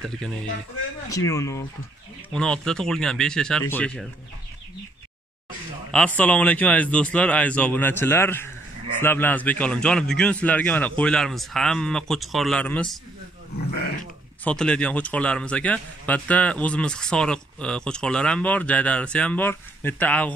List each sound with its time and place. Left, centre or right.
1.0 s speech: centre
5.9 s speech: centre
14.4 s speech: centre